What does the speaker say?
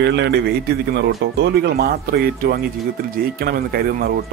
ഗേളിന് വേണ്ടി വെയിറ്റ് ചെയ്തിരിക്കുന്ന റൂട്ടോ, തോൽവികൾ മാത്രം ഏറ്റുവാങ്ങി ജീവിതത്തിൽ ജയിക്കണമെന്ന് കരുതുന്ന റൂട്ടോ.